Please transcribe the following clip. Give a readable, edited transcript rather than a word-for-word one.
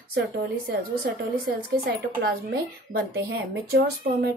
Sertoli cells. वो Sertoli cells के cytoplasm में बनते हैं। मेच्योर।